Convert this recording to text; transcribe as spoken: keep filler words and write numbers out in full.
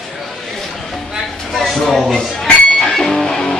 It's for all of us.